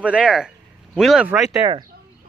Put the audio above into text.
Over there. We live right there.